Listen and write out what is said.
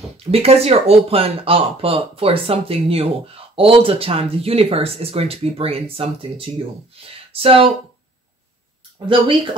Because you're open up for something new all the time, the universe is going to be bringing something to you. So the week